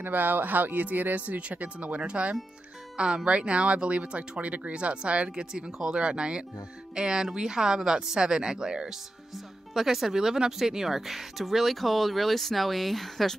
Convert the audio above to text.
About how easy it is to do chickens in the wintertime. Right now, I believe it's like 20 degrees outside. It gets even colder at night. Yeah. And we have about 7 egg layers. So, like I said, we live in upstate New York. It's really cold, really snowy. There's